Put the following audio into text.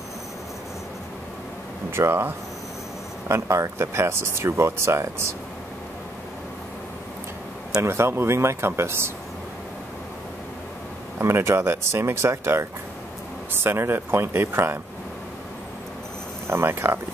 And draw an arc that passes through both sides. Then without moving my compass, I'm going to draw that same exact arc centered at point A prime on my copy.